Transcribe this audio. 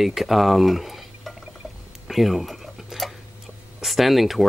Like, you know, standing to work.